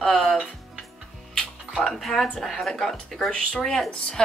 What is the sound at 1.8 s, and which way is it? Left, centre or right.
Speech, centre.